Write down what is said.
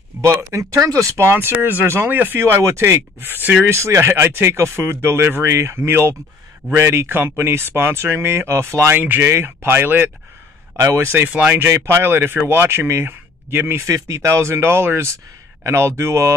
But in terms of sponsors, there's only a few I would take. Seriously, I take a food delivery meal ready company sponsoring me. Flying J Pilot. I always say, Flying J Pilot, if you're watching me, give me $50,000 and I'll do a